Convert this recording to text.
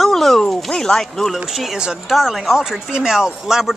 Lulu. We like Lulu. She is a darling altered female Labrador.